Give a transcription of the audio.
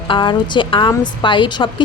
আর হচ্ছে আম, স্প্রাইট সব।